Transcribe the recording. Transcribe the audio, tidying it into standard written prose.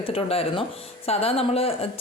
എടുത്തിട്ടുണ്ടായിരുന്നു. സാധാ നമ്മൾ